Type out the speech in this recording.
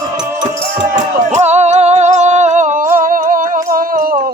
ও।